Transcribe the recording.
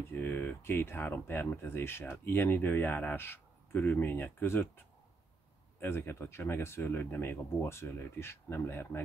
Két-három permetezéssel ilyen időjárás körülmények között ezeket a csemegeszőlőt, de még a boaszőlőt is nem lehet meg.